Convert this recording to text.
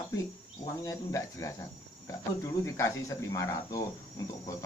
Tapi uangnya itu tidak jelas aku. Enggak. Itu dulu dikasih 500 untuk gotong.